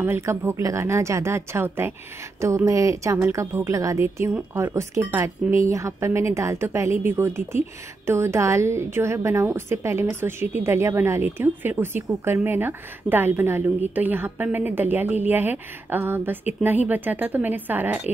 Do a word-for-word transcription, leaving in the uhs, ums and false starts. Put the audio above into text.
चावल का भोग लगाना ज़्यादा अच्छा होता है, तो मैं चावल का भोग लगा देती हूँ। और उसके बाद में यहाँ पर मैंने दाल तो पहले ही भिगो दी थी, तो दाल जो है बनाऊँ उससे पहले मैं सोच रही थी दलिया बना लेती हूँ, फिर उसी कुकर में ना दाल बना लूँगी। तो यहाँ पर मैंने दलिया ले लिया है, आ, बस इतना ही बचा था तो मैंने सारा।